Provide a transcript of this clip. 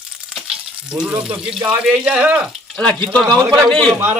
ભોલુરામ તો ગીત ગાવા બેહી જાય હે. અલા, ગીત તો ગાવું પડે કે નહીં? મારા.